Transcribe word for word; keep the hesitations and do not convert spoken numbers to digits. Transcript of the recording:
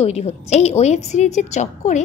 তৈরি হচ্ছে। এই ওয়েব সিরিজের চক্করে।